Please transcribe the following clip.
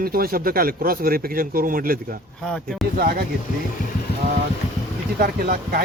तुम्हाला शब्द काय क्रॉस व्हेरिफिकेशन करू म्हटलेत का? हा. ती जागा घेतली किती तारखेला काय?